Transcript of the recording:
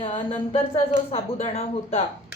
नंतरचा जो साबुदाणा होता.